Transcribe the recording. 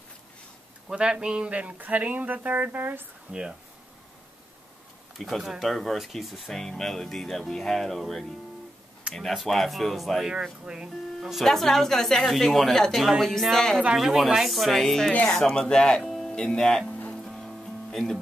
Will that mean then cutting the third verse? Yeah. Because the third verse keeps the same melody that we had already. And that's why it feels like lyrically. Okay. So that's what I was gonna say. I gotta think about what you said. Do you want to save some of that in the